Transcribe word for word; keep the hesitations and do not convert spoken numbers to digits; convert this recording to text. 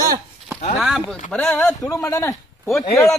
ನಾ ಬ- ಬರ ತುಳು ಮಾಡಣ ಹೋಗಿ ಕೇಳ.